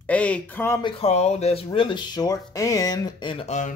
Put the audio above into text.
A comic haul that's really short and an